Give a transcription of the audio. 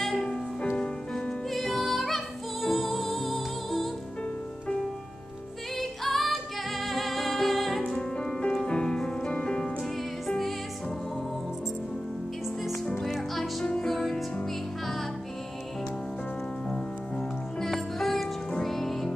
You're a fool. Think again. Is this home? Is this where I should learn to be happy? Never dreamed.